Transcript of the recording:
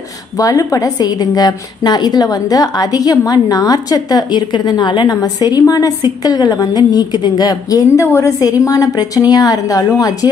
வலுப்பட செய்துங்க. நான் இதில் வந்து அதிகமாக நார்ச்சத்து இருக்கிறதுனால நம்ம செரிமான சிக்கல்களை வந்து நீக்குதுங்க. எந்த ஒரு செரிமான பிரச்சனையாக இருந்தாலும்,